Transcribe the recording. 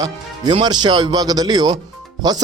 ವಿಮರ್ಶಾ ವಿಭಾಗದಲ್ಲಿಯೂ ಹೊಸ.